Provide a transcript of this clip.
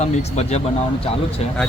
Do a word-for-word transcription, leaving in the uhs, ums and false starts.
Mix ભજીયા બનાવવાનું ચાલુ જ છે.